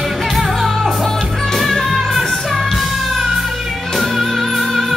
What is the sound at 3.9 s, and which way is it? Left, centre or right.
Music, centre.